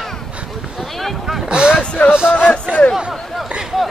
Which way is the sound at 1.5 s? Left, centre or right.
Right.